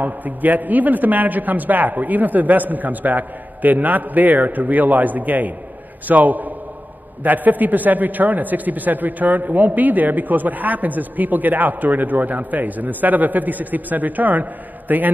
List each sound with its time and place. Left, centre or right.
0.0 s a man's voice: right